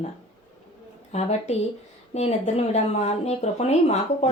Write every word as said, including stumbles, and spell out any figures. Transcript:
కాబట్టి నీ నిద్రను విడమ్మా, నీ కృపని మాకు కూడా.